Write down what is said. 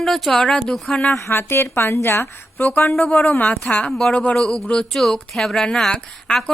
চওড়া দুখানা হাতের পাঞ্জা, প্রকাণ্ড বড় মাথা, বড় বড় উগ্র চোখ, থ্যাবড়া নাক।